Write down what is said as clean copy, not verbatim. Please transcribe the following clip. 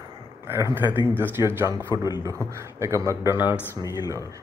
I think just your junk food will do, like a McDonald's meal or.